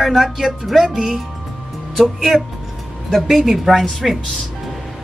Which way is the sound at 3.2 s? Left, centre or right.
Centre.